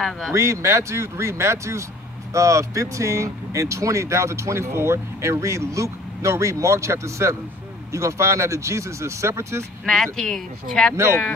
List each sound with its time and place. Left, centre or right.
0.3 s speech: right
9.8 s speech: centre